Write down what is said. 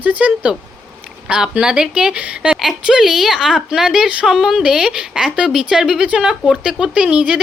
বুঝেছেন তো? আপনাদেরকে অ্যাকচুয়ালি আপনাদের সম্বন্ধে এত বিচার বিবেচনা করতে করতে নিজেদের।